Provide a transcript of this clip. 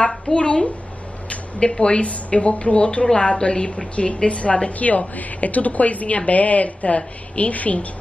Por um, depois eu vou pro outro lado ali, porque desse lado aqui, ó, é tudo coisinha aberta, enfim, que